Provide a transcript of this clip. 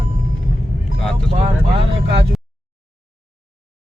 કાચ જ બાર બાર કાચ.